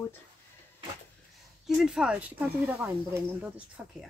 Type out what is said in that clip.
Die sind falsch, die kannst du wieder reinbringen, das ist verkehrt.